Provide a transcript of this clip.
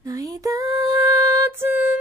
泣いた。